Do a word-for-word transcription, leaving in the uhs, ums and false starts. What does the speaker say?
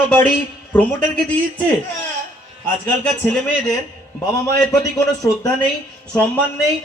বাড়ি প্রমোটারকে দিয়ে দিচ্ছে। আজকালকার ছেলে মেয়েদের বাবা মায়ের প্রতি কোনো শ্রদ্ধা নেই, সম্মান নেই।